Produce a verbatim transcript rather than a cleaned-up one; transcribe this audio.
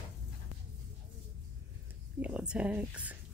Yellow tags.